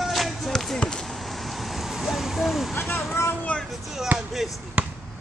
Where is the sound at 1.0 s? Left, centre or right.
Centre.